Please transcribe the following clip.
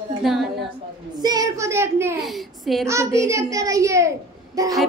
दाना। शेर को देखने, शेर को आप भी देखते रहिए।